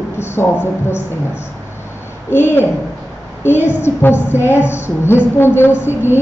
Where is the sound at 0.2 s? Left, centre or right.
Left.